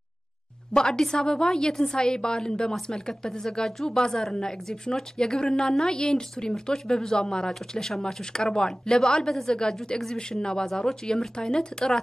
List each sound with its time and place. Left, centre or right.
0.7 s a woman's voice: centre